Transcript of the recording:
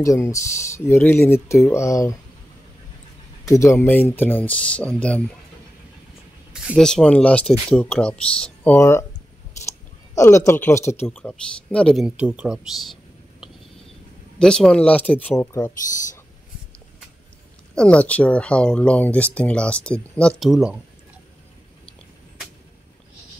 Engines, you really need to do a maintenance on them. This one lasted 2 crops, or a little close to 2 crops, not even 2 crops. This one lasted 4 crops. I'm not sure how long this thing lasted, not too long.